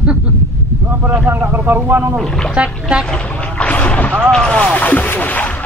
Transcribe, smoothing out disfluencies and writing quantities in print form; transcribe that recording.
Cuma perasaan nggak karu-karuan ngono lho. Cek, cek. Ah, gitu.